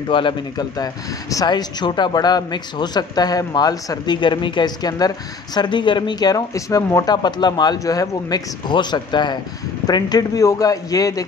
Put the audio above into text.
वाला भी निकलता है। साइज़ छोटा बड़ा मिक्स हो सकता है। माल सर्दी गर्मी का इसके अंदर, सर्दी गर्मी कह रहा हूँ, इसमें मोटा पतला माल जो है वो मिक्स हो सकता है। प्रिंटेड भी होगा। ये।